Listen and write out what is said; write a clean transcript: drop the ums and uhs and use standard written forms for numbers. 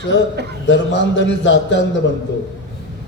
धर्मांध आणि जात्यांध म्हणतो.